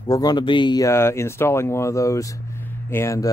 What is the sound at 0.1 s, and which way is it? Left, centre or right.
Speech, centre.